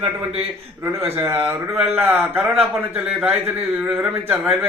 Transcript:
2000 corona నుంచి రాయితీని విరమించారు railway.